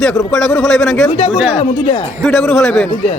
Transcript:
করবো। কয়টা গরু ফেলাইবেন আঙ্কেল? দুইটা গরু ফেলাইবেন।